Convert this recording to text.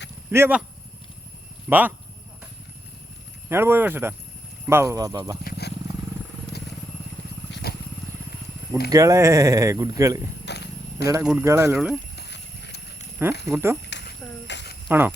ലിയ ബാ ബാ, ഞങ്ങൾ പോയി പക്ഷേട്ടാ. ബാ ബാ ബാ ബാ. ഗുഡ് ഗേളേ, ഗുഡ് ഗേൾ അല്ലേടാ, ഗുഡ് ഗേളല്ലേ ഉള്ളു. ഏ ഗുട്ടു ആണോ?